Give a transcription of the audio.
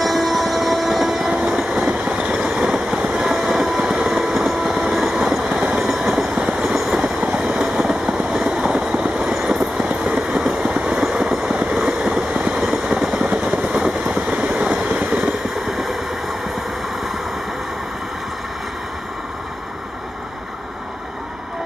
(no speech)